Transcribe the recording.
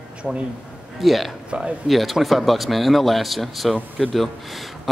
20. Yeah. 5? Yeah, 25 bucks, man, and they'll last you, so good deal.